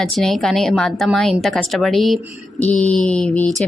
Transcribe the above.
నచ్చినాయి. కానీ మా అత్తమ్మ ఇంత కష్టపడి ఇవి.